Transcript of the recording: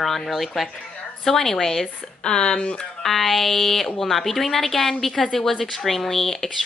On really quick. So anyways, I will not be doing that again because it was extremely,